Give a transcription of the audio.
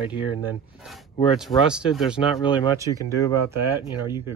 Right here, and then where it's rusted, there's not really much you can do about that. You know, you could